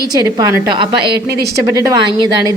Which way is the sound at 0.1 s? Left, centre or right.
Centre.